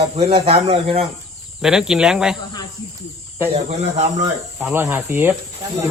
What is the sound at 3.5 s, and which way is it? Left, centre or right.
Speech, right.